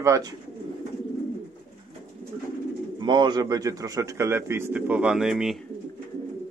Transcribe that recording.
Może będzie troszeczkę lepiej z typowanymi.